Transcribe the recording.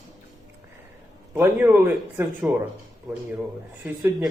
Планували це вчора. Планували. Ще й сьогодні.